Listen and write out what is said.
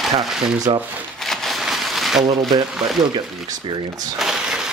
Pack things up a little bit, but you'll get the experience.